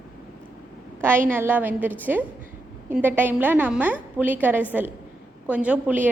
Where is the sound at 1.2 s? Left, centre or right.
Centre.